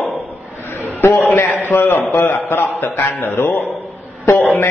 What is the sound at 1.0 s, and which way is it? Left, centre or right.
A man's voice, left.